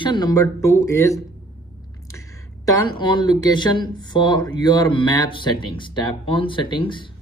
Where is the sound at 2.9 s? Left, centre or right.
Centre.